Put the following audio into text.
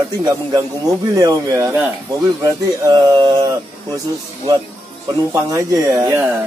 Berarti nggak mengganggu mobil ya Om ya? Nggak. Mobil berarti khusus buat penumpang aja ya? Iya.